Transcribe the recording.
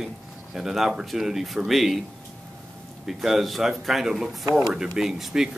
And an opportunity for me, because I've kind of looked forward to being speaker.